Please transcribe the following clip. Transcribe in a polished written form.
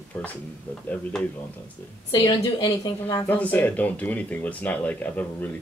Person that every day is Valentine's Day. So you don't do anything for Valentine's Day? Not to say I don't do anything, but it's not like I've ever really.